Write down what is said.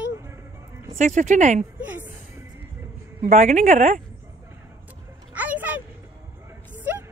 659। Yes. Bargaining कर रहा है?